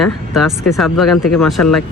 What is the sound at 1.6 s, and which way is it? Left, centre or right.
Speech, left.